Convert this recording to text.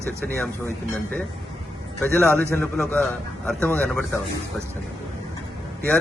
చర్చనీయాంశం అవుతుందంటే ప్రజల ఆలోచన లోపల ఒక అర్థం కనబడతా ఉంది స్పష్టంగా.